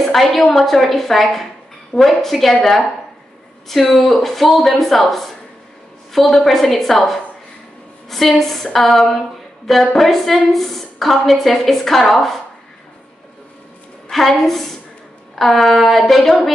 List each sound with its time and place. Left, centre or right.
0.0 s a woman's voice: centre
8.4 s a woman's voice: centre
14.1 s a woman's voice: centre